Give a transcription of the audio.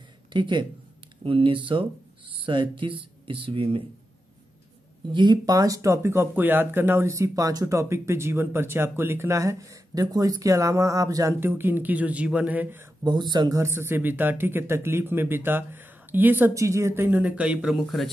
ठीक है, 1937 ईस्वी में। यही 5 टॉपिक आपको याद करना और इसी पांचों टॉपिक पे जीवन परिचय आपको लिखना है। देखो इसके अलावा आप जानते हो कि इनकी जो जीवन है बहुत संघर्ष से बीता, ठीक है, तकलीफ में बीता, ये सब चीजें हैं। तो इन्होंने कई प्रमुख रचना।